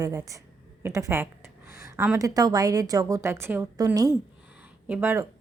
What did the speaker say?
গেছে, এটা ফ্যাক্ট। আমাদের তাও বাইরের জগৎ আছে, ওর তো নেই। এবার।